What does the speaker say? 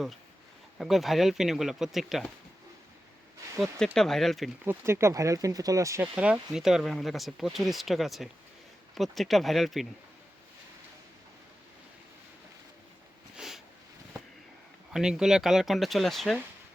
একবার viral pin এগুলো, প্রত্যেকটা প্রত্যেকটা ভাইরাল পিন, প্রত্যেকটা ভাইরাল পিন চলে আসছে, আপনারা নিতে পারবেন। আমাদের কাছে প্রচুর স্টক আছে, প্রত্যেকটা ভাইরাল পিন। অনেকগুলো কালার কন্ট্রাস্ট চলে আসছে।